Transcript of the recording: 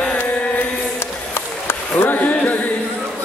All right, judges.